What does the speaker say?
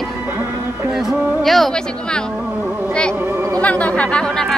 Yo, wis iku mang. Sik, iku mang to gak.